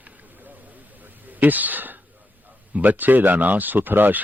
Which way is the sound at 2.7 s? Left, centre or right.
Right.